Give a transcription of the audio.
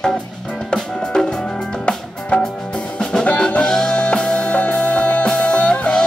Without love.